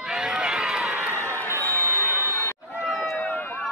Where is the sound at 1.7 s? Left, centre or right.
Left.